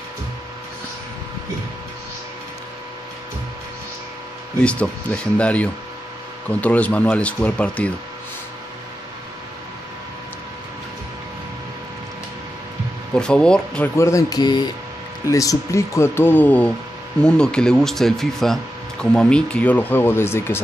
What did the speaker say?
Listo, legendario. Controles manuales, jugar partido. Por favor, recuerden que les suplico a todo mundo que le guste el FIFA, como a mí, que yo lo juego desde que